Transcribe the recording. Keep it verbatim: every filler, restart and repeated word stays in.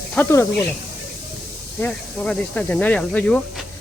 થતું નતું, બોલો. હે, આપણા દેશના ઝંડાની હાલત જુઓ.